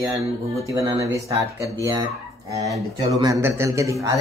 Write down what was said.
And घुघुती बनाना भी start कर दिया है। एंड चलो मैं अंदर चल के दिखा।